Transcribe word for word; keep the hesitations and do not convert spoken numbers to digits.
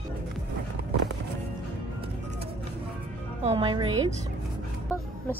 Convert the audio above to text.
Oh my rage.